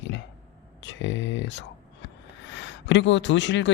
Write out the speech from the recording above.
최소. 그리고 두 실근.